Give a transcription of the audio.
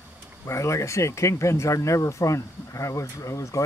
But like I say, kingpins are never fun. I was glad.